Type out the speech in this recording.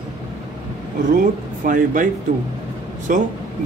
Root 5 by 2. So